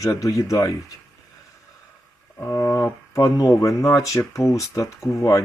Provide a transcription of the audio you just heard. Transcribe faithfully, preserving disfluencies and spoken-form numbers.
Вже доїдають. А, панове, наче по устаткуванню.